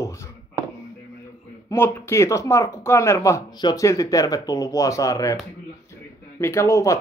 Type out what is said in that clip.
Mut kiitos Markku Kanerva, se oot silti tervetullut Vuosaareen. Mikä luvat.